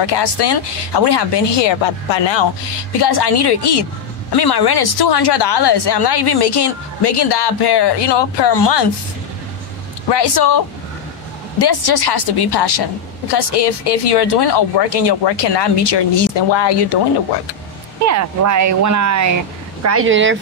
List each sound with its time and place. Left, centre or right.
0.0 s speech: left
3.0 s a woman's voice: left
10.1 s a woman's voice: left
11.6 s a woman's voice: left
18.0 s speech: right